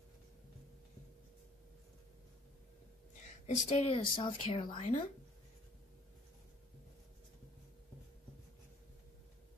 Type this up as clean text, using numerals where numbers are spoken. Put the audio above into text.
This state is South Carolina.